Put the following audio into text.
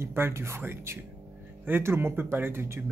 Il parle du vrai Dieu. C'est-à-dire tout le monde peut parler de Dieu, mais